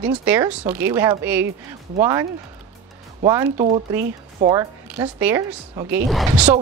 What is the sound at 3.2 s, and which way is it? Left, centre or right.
Speech, centre.